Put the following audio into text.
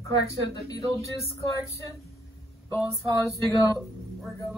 Collection, the Beetlejuice collection. Bonus polish, we're going.